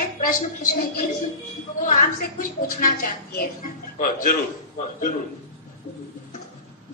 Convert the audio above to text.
प्रश्न पूछने की, तो वो आपसे कुछ पूछना चाहती है। हाँ जरूर, हाँ जरूर।